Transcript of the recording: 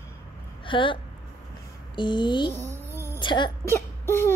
H E T.